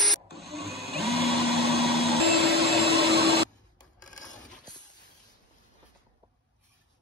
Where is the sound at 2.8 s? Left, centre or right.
Right.